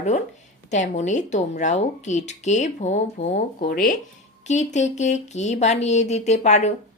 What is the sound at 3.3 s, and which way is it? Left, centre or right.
Speech, left.